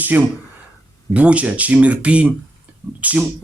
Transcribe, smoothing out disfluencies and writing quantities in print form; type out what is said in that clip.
Чим Буча, чим Ірпінь, чим.